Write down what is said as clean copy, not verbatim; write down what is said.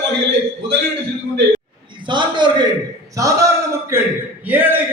வகையிலே முதலீடு செய்து கொண்டே சான்றோர்கள், சாதாரண மக்கள், ஏழைகள்.